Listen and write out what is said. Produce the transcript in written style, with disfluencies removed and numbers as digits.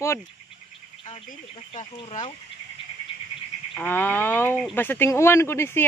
Pod. Ah, dili basta huraw. Aw, basta ting-uwan gud ni siya.